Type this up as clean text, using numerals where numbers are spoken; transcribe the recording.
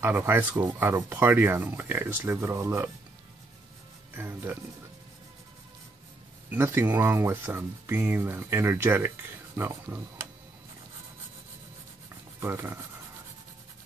Out of high school, out of party animal. Yeah, I just live it all up. And nothing wrong with being energetic. No, no, no. But